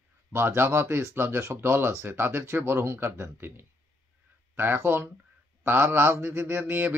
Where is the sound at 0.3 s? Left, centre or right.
Right.